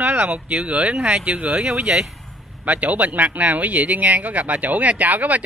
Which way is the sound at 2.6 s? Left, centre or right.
Right.